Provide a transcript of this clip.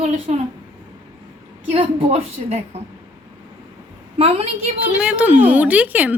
বলে শোনো, কিভাবে বসছে দেখো। মামুনি কি বলে, তুমি এত মুডি কেন?